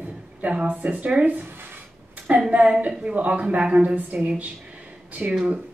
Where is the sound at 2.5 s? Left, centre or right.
Right.